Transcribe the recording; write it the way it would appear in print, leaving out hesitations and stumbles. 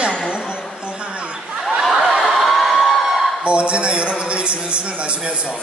又好好好 high 嘅。 뭐 언제나 여러분들이 주는 술을 마시면서.